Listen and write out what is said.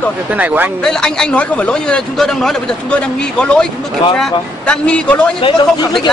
Cái này của anh. Đây là anh nói không phải lỗi, như chúng tôi đang nói là bây giờ chúng tôi đang nghi có lỗi, chúng tôi kiểm tra, đang nghi có lỗi nhưng chúng tôi không khẳng định.